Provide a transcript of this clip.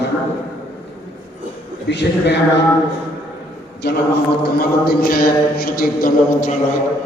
বিশেষ মেহমান জনাব মোহাম্মদ কামাল উদ্দিন সাহেব, সচিব, ধর্ম মন্ত্রণালয়।